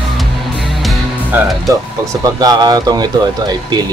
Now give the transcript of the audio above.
Ito, pag sa pagkakataong ito ay pili.